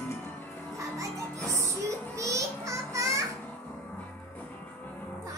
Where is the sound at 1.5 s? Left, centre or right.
Right.